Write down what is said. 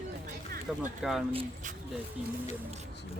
กำหนดการมันใหญ่ 4 โมงเย็น